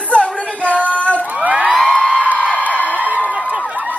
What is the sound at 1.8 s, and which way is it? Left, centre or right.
Music, left.